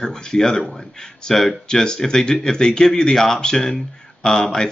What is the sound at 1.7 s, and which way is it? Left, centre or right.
Speech, centre.